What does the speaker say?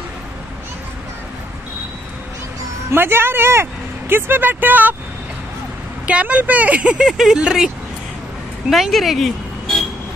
मजे आ रहे हैं? किस पे बैठे हो आप? कैमल पे? हिल रही नहीं गिरेगी।